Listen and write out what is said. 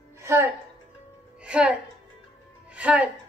Head, head, head.